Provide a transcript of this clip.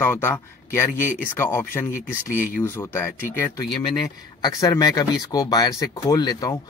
होता कि यार ये इसका ऑप्शन ये किस लिए यूज़ होता है, ठीक है। तो ये मैंने अक्सर मैं कभी इसको बाहर से खोल लेता हूँ।